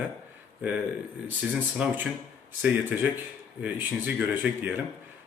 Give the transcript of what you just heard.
Sizin sınav için size yetecek, işinizi görecek diyelim.